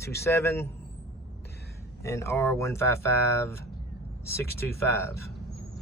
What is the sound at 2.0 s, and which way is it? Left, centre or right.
Speech, centre.